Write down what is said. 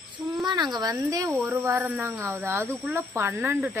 சும்மா நாங்கள் வந்தே ஒரு வாரம் தாங்க ஆகுது, அதுக்குள்ளே 12.